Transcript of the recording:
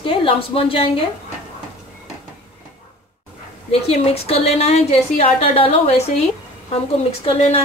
के लम्स बन जाएंगे। देखिए मिक्स कर लेना है, जैसे ही आटा डालो वैसे ही हमको मिक्स कर लेना।